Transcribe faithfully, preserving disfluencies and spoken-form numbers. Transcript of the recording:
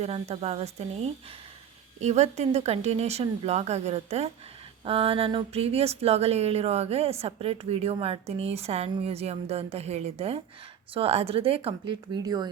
ಅಂತ ಭಾವಿಸ್ತೀನಿ. ಇವತ್ತಿಂದು continuation vlog ಆಗಿರುತ್ತೆ. ನಾನು ಪ್ರೀವಿಯಸ್ ವ್ಲಾಗಲ್ಲಿ ಹೇಳಿರೋ ಹಾಗೆ ಸಪ್ರೇಟ್ ವೀಡಿಯೋ ಮಾಡ್ತೀನಿ ಸ್ಯಾಂಡ್ ಮ್ಯೂಸಿಯಮ್ದು ಅಂತ ಹೇಳಿದ್ದೆ. ಸೊ ಅದರದ್ದೇ ಕಂಪ್ಲೀಟ್ ವೀಡಿಯೋ.